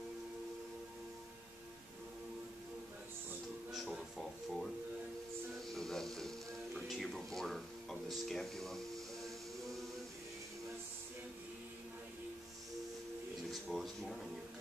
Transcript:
Let the shoulder fall forward so that the vertebral border of the scapula is exposed more and you